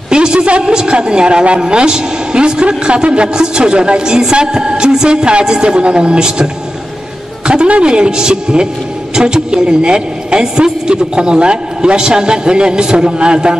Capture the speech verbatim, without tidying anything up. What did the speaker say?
beş yüz altmış kadın yaralanmış, yüz kırk kadın ve kız çocuğuna cinsel, cinsel tacizde bulunulmuştur. Kadına yönelik şiddet, çocuk gelinler, ensest gibi konular yaşamdan önemli sorunlardan.